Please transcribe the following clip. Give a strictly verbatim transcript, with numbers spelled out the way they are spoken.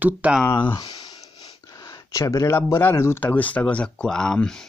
Tutta, cioè per elaborare tutta questa cosa qua.